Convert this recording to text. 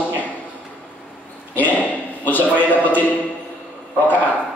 Ya, supaya dapetin rakaat.